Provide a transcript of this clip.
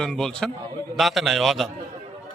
বলছেন, দাঁতে নাই, অদাঁত।